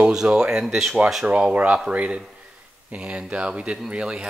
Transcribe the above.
And dishwasher all were operated, and we didn't really have.